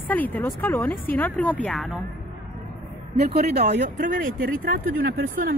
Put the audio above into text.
Salite lo scalone sino al primo piano. Nel corridoio troverete il ritratto di una persona.